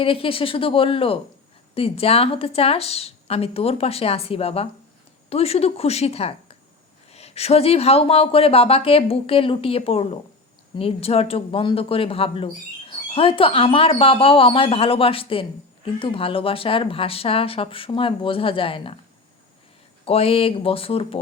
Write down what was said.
রেখে সে শুধু বলল, তুই যা হতে চাস আমি তোর পাশে আছি বাবা, তুই শুধু খুশি থাক। সজীব হাউমাউ করে বাবাকে বুকে লুটিয়ে পড়ল। নির্ঝর চোখ বন্ধ করে ভাবল, হয়তো আমার বাবাও আমায় ভালোবাসতেন, কিন্তু ভালোবাসার ভাষা সবসময় বোঝা যায় না। কয়েক বছর পর।